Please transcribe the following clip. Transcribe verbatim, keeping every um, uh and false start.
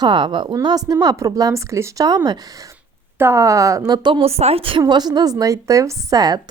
У нас нема проблем з кліщами, та на тому сайті можна знайти все.